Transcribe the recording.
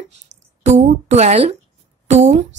2 12 2।